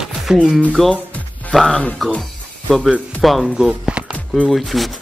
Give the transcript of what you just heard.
Fungo, fango. Vabbè, fango, come vuoi tu.